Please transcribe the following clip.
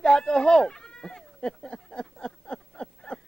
Got the Hulk.